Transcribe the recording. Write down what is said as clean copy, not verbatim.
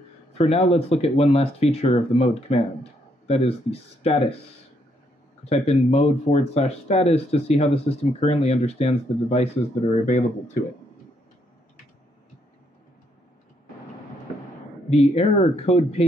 For now, let's look at one last feature of the mode command. That is the status. Type in mode /status to see how the system currently understands the devices that are available to it. The error code page.